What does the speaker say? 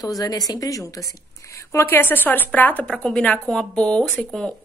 Tô usando e é sempre junto, assim. Coloquei acessórios prata pra combinar com a bolsa e com